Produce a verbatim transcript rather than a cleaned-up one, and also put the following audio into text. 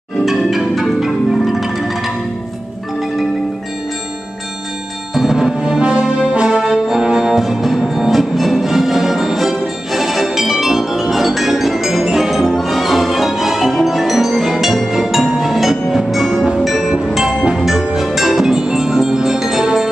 (no speech)